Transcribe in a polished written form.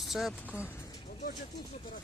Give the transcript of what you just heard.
Сцепка.